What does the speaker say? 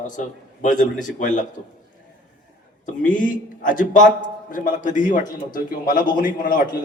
असं बळजबरीने शिकवायला लागतो. तर मी अजिबात, म्हणजे मला कधीही वाटलं नव्हतं किंवा मला बघूनही कोणाला वाटलं.